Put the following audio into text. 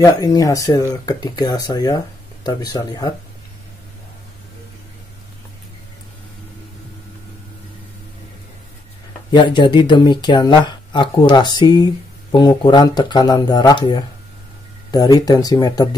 Ya, ini hasil ketiga saya, kita bisa lihat. Ya, jadi demikianlah akurasi pengukuran tekanan darah ya dari tensimeter